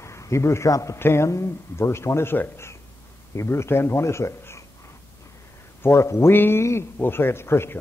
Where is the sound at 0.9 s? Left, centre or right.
Left.